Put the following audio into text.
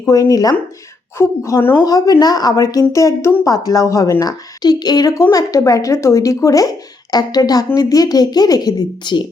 করে নিলাম। খুব ঘনও হবে না, আবার কিন্তু একদম পাতলাও হবে না। ঠিক এইরকম একটা ব্যাটার তৈরি করে একটা ঢাকনি দিয়ে ঢেকে রেখে দিচ্ছি।